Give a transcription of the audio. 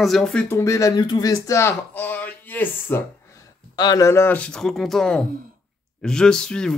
Et on fait tomber la Mewtwo V-Star. Oh yes! Ah là là, je suis trop content. Je suis